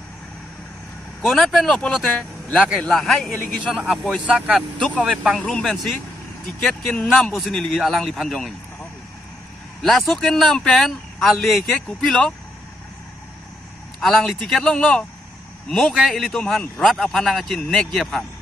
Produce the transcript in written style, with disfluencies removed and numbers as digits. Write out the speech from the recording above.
Konat pen lo pulote lake lahai allegation apoisa kadokave pangrum pensi ticket kenam pusi neli alangliphan jongji. Laso kenam pen ale ke kopilo, alangli ticket longlo. Mo ke ilitum aphan rat aphan nangkachinekji aphan.